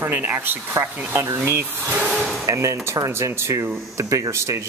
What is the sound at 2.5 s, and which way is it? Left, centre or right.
Speech, right.